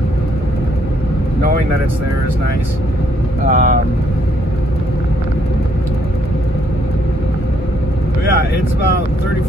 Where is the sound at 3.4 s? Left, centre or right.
Right.